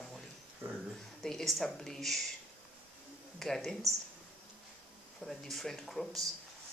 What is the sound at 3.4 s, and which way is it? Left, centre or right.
Speech, centre.